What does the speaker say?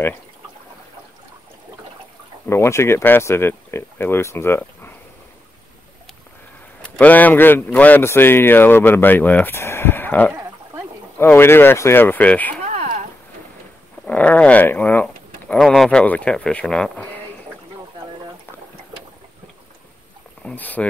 But once you get past it, it loosens up. But I am glad to see a little bit of bait left. Yeah, plenty. Oh, we do actually have a fish. Aha. All right, well, I don't know if that was a catfish or not. Yeah, he's just a little fella, though. Let's see.